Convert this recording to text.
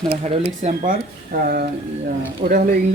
আপনার hydraulic chamber, ওটা হলো।